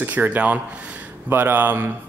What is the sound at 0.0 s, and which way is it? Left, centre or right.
Speech, right.